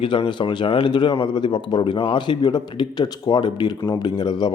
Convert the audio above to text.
Challengers Tamil channel. இந்த video நம்ம அதை பற்றி பார்க்க போகிறோம் அப்படின்னா, ஆர்சிபியோட ப்ரிடிக்டட் ஸ்குவாட் எப்படி இருக்கணும் அப்படிங்கிறத தான்.